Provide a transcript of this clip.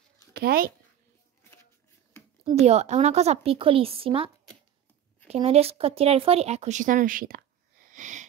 Ok. Oddio, è una cosa piccolissima che non riesco a tirare fuori. Ecco, ci sono riuscita.